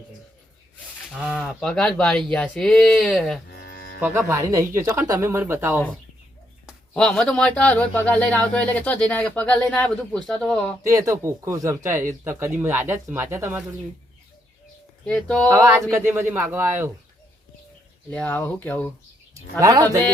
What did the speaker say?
હા, પગાર ભારી ગયા છે. પગા ભારી નહીં ગયો ચોકન, તમે મને બતાવો. હો, અમે તો મળતા રોજ પગાર લઈને આવતો, એટલે કે ચો જઈને આવ્યા કે પગાર લઈને આવ્યા, બધું પૂછતા તો. તે તો ભૂખું સમજાય, એ તો કદી મેં આજે જ માજા તમારા જોડે. તે તો હવે આજ કદી મધી માગવા આવ્યો. એટલે હવે શું કેવું? આ તો તમે. લાવો જલ્દી.